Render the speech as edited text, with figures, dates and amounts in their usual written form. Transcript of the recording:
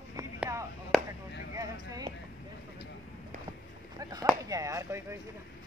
कहाँ पे गया यार कोई कोई।